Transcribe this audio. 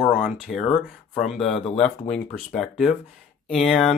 On Terror from the left-wing perspective. And